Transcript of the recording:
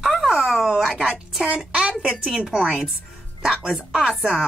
Oh, I got 10 and 15 points. That was awesome.